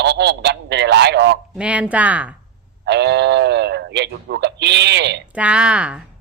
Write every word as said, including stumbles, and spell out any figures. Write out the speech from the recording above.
มาโฮมกันจะได้หลายดอก แม่นจ้า เออ อย่าหยุดอยู่กับที่ จ้า